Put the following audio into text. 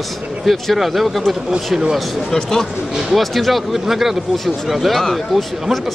Вчера, да, вы какой-то получили у вас? Что-что? У вас кинжал какую-то награду получил вчера, да? Да. Вы получили. А можно